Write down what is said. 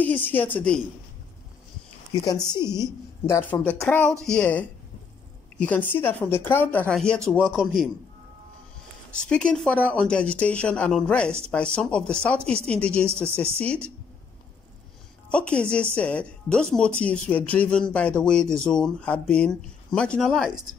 He's here today. You can see that from the crowd here, you can see that from the crowd that are here to welcome him. Speaking further on the agitation and unrest by some of the Southeast indigenes to secede, Okezie said those motives were driven by the way the zone had been marginalized.